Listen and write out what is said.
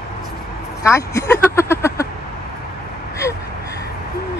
Coi.